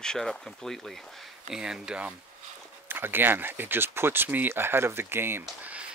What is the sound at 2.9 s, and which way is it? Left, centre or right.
Speech, right.